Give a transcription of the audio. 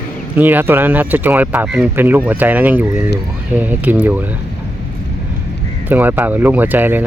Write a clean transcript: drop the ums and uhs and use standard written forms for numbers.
นี่นะตัวนั้นนะครับจะจงอยปากเป็นรูปหัวใจนะยังอยู่ให้กินอยู่นะ จะงอยปากเป็นรูปหัวใจเลยนะ